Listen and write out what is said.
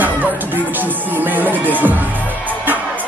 Work to be what you see, man. Look at this life.